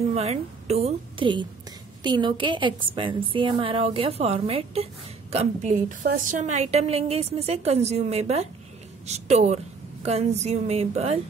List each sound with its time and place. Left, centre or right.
0.1 s a woman's voice: right